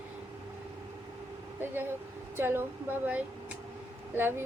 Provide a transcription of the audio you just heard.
তো যাই হোক, চলো, bye bye, love you.